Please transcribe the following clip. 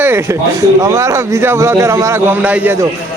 અમારા બીજા બ્લોગર અમારા ગામના આવી ગયા. જો.